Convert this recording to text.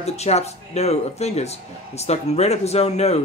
The chap's fingers and stuck them right up his own nose.